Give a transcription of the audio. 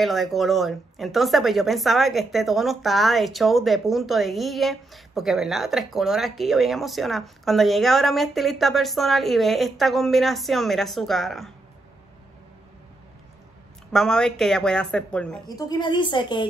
De color. Entonces, pues yo pensaba que este tono estaba de show, de punto, de guille, porque, ¿verdad? Tres colores aquí, yo bien emocionada. Cuando llegue ahora mi estilista personal y ve esta combinación, mira su cara. Vamos a ver qué ella puede hacer por mí. Aquí Tuki me dice que